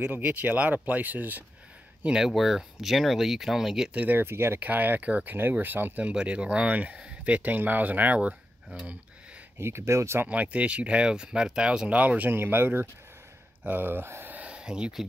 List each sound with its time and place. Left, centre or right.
0.1 s speech: right
2.0 s speech: centre
3.9 s speech: right
4.2 s speech: right
4.6 s speech: right
6.0 s speech: right
9.6 s speech: right
10.2 s speech: right
12.3 s speech: right
14.3 s a sound: centre